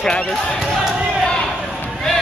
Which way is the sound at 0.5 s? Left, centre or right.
Centre.